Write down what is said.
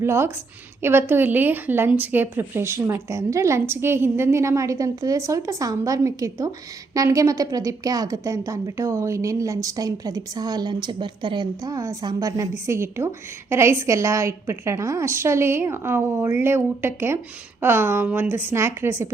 Vlogs. ಇವತ್ತು ಇಲ್ಲಿ ಲಂಚ್ಗೆ preparation ಮಾಡ್ತೆ. ಅಂದರೆ ಲಂಚ್ಗೆ ಹಿಂದಿನ ದಿನ ಮಾಡಿದಂಥದ್ದೇ ಸ್ವಲ್ಪ ಸಾಂಬಾರು ಮಿಕ್ಕಿತ್ತು. ನನಗೆ ಮತ್ತು ಪ್ರದೀಪ್ಗೆ ಆಗುತ್ತೆ ಅಂತ ಅಂದ್ಬಿಟ್ಟು, ಇನ್ನೇನು ಲಂಚ್ ಟೈಮ್, ಪ್ರದೀಪ್ ಸಹ ಲಂಚಿಗೆ ಬರ್ತಾರೆ ಅಂತ ಸಾಂಬಾರನ್ನ ಬಿಸಿಗಿಟ್ಟು ರೈಸ್ಗೆಲ್ಲ ಇಟ್ಬಿಟ್ರೋಣ. ಅಷ್ಟರಲ್ಲಿ ಒಳ್ಳೆ ಊಟಕ್ಕೆ ಒಂದು ಸ್ನ್ಯಾಕ್ ರೆಸಿಪಿ.